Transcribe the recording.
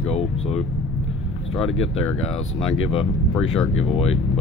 Goal. So let's try to get there, guys, and I can give a free shirt giveaway.